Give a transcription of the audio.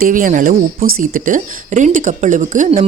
தேவையான அளவு உப்பும் சேர்த்துட்டு 2 கப் அளவுக்கு நம்ம